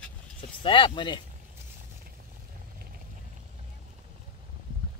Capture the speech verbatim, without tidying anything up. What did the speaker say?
แซ่บๆมื้อนี้